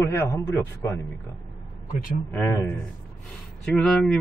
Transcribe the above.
해야 환불이 없을 거 아닙니까? 그렇죠. 예. 지금 사장님.